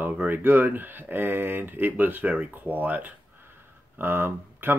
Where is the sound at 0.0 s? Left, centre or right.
Right.